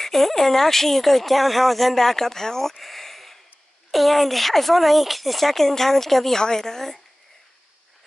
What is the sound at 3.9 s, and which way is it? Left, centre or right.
Speech, centre.